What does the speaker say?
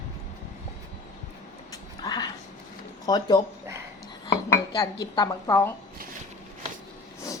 ขอจบในการกินตำบักตอง